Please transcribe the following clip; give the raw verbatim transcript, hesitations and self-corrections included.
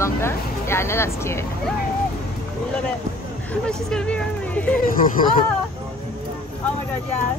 Longer? Yeah, I know that's cute. Love it. Oh, she's gonna be around me. Ah. Oh my god, yeah.